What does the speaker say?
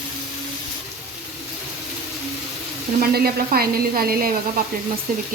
तर मंडळी, आपला फायनली झालेलं आहे बघा पापलेट मस्तपैकी.